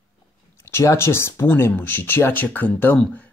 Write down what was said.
Ceea ce spunem și ceea ce cântăm.